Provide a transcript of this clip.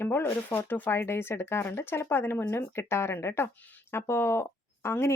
ഒരു 4 to 5 days എടുക്കാറുണ്ട്. ചിലപ്പോൾ അതിന് മുന്നും കിട്ടാറുണ്ട് കേട്ടോ. അപ്പോൾ അങ്ങനെ.